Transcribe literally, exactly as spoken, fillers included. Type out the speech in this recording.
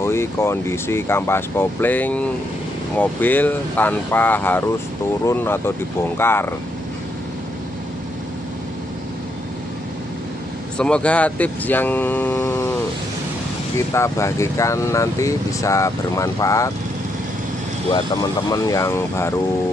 Kondisi kampas kopling mobil tanpa harus turun atau dibongkar. Semoga tips yang kita bagikan nanti bisa bermanfaat buat teman-teman yang baru.